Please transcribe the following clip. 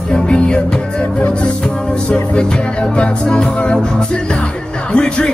Can be a bitter pill to swallow, so forget about tomorrow. Tonight we drink.